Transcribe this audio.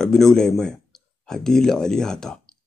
Rabbina u leeyahay maya, haddii la celiyo hataa.